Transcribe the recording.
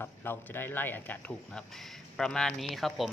เราจะได้ไล่อากาศถูกนะครับ ประมาณนี้ครับผม